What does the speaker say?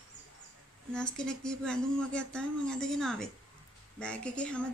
Nurse කෙනෙක් දීපු ඇඳුම් වගයක් තමයි මං ඇඳගෙන ආවේ. බෑග් එකේ හැම.